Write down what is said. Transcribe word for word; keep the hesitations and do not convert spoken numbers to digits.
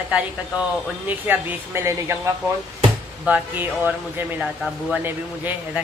तारीख का तो उन्नीस या बीस में लेने जाऊँगा फ़ोन। बाकी और मुझे मिला था, बुआ ने भी मुझे।